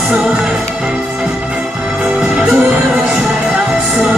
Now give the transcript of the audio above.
Sole, tu luce.